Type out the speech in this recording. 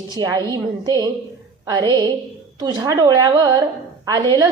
आई म्हणते, अरे, तुझ्या डोळ्यावर आलेलं.